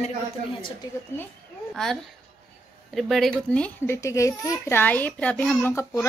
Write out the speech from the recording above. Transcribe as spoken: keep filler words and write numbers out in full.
मेरी गुतनी है, छोटी गुतनी, और मेरी बड़ी गुतनी ड्यूटी गई थी, फिर आई। फिर अभी हम लोगों का पूरा।